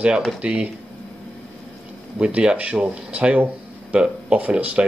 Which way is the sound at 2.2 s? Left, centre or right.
Right.